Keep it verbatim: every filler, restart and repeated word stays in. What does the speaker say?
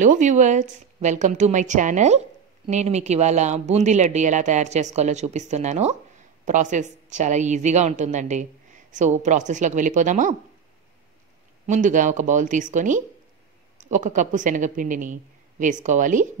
Hello viewers, welcome to my channel. నేను మీకు ఇవాళ బూందీ లడ్డు ఎలా తయారు చేసుకోవాలో చూపిస్తున్నాను. ప్రాసెస్ చాలా ఈజీగా ఉంటుందండి. సో ప్రాసెస్లోకి వెళ్ళిపోదామా? ముందుగా ఒక బౌల్ తీసుకొని ఒక కప్పు శనగపిండిని వేసుకోవాలి.